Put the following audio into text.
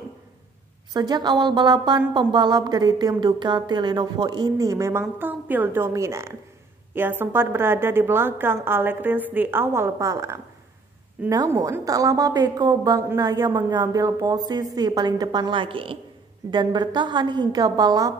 Sejak awal balapan, pembalap dari tim Ducati Lenovo ini memang tampil dominan. Ia sempat berada di belakang Alex Rins di awal balap. Namun, tak lama Pecco Bagnaia mengambil posisi paling depan lagi dan bertahan hingga balap.